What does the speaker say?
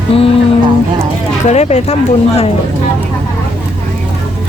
อืม ก็เลยไปทำบุญให้